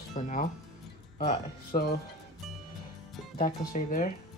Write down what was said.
For now. Alright, so that can stay there.